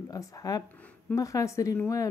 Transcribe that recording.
الأصحاب، ما خاسرين والو.